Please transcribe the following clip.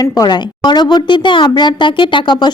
পড়ায়। পরবর্তীতে আবরার তাকে টাকা পয়সা।